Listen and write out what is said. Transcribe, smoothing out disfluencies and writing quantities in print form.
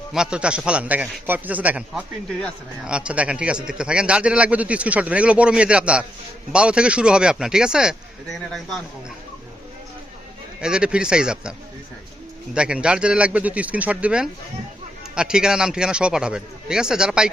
মাত্র 400। ফালান, দেখেন কয় পিস আছে দেখেন। সব প্রিন্টেরই আছে ভাইয়া। আচ্ছা দেখেন, ঠিক আছে, দেখতে থাকেন। যার যেটা লাগবে দুটো স্ক্রিনশট দেবেন। এগুলো বড় মেয়েদের আপনার 12 থেকে শুরু হবে আপনার, ঠিক আছে? এটা এখানে, এটা কিন্তু uncommon. এই যে এটা ফ্রি সাইজ আপনার। Free size. দেখেন, যার যেটা লাগবে দুটো স্ক্রিনশট দিবেন আর ঠিকানা, নাম ঠিকানা সহ পাঠাবেন, ঠিক আছে? যারা পাই।